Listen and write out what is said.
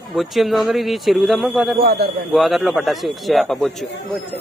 బొచ్చు 800. ఇది చెరుగుదమ్మ గోదావరి? గోదావరిలో పడ్డ చేప బొచ్చు. బొచ్చు.